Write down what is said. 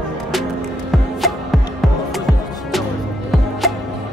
소시지 진짜 맛있어.